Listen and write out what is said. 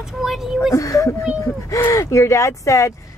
What he was doing. Your dad said,